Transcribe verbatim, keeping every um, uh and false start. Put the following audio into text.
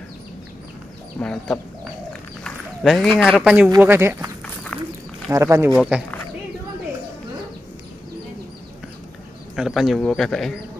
Mantap. Lah, ini ngarepan nyuwu kae, Dek. Ngarepan nyuwu kae. Ngarepan nyuwu kae, Pak.